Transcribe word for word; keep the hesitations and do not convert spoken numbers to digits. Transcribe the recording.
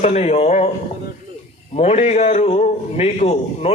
వస్తున్నాయో మోడీ గారు మీకు.